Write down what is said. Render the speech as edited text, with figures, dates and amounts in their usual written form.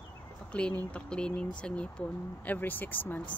Pa-cleaning, pa-cleaning sa ngipon every 6 months.